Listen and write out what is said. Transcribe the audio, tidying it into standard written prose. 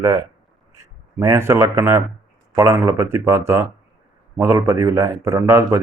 மேச லக்கண பலன்களை பற்றி பார்த்தோம் முதல் பதிவில். இப்போ ரெண்டாவது பதிவு.